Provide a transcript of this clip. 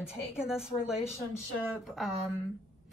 Take in this relationship.